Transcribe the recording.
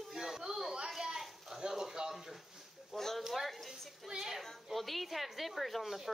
Ooh, I got a helicopter. Will those work? Well, these have zippers on the front.